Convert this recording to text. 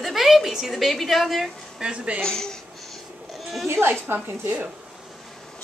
The baby! See the baby down there? There's the baby. And he likes pumpkin too.